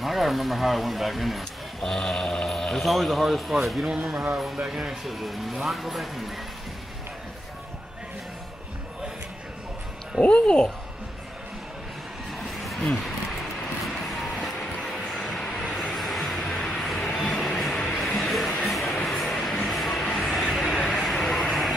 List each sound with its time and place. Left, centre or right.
0.0 s speech: centre
10.2 s speech: centre
12.6 s vehicle: centre
18.7 s music: centre
19.0 s vehicle: centre
19.5 s music: centre
20.1 s vehicle: centre